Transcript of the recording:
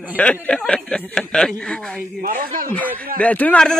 তুমি মারতে।